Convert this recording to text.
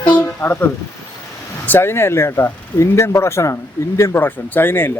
അടുത്തത് ചൈനയല്ലേ ചേട്ടാ, Indian പ്രൊഡക്ഷനാണ്. Indian production, ചൈനയല്ല.